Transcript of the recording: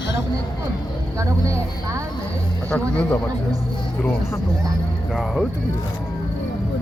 여러분의 꿈, 여러분의 마음을 아까 그건다 맞지? 드론. 야, 어떻게 되냐.